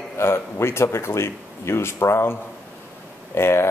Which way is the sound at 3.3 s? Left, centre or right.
Left.